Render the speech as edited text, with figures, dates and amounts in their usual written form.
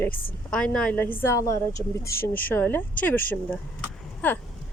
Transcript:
Aynayla hizalı aracın bitişini şöyle çevir şimdi. Heh.